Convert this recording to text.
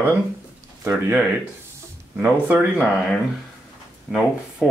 38, no 39, no 40.